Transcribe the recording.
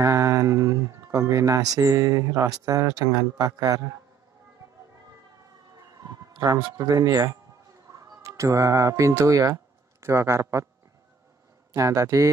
Dengan kombinasi roster dengan pagar ram seperti ini ya, dua pintu ya, dua carport. Nah, tadi